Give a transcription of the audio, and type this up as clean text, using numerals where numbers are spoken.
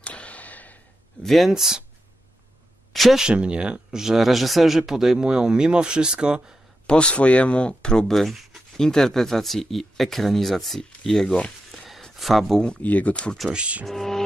Więc cieszy mnie, że reżyserzy podejmują mimo wszystko po swojemu próby interpretacji i ekranizacji jego fabuł i jego twórczości.